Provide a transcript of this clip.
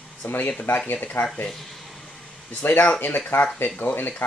Somebody get the back and get the cockpit. Just lay down in the cockpit. Go in the cockpit.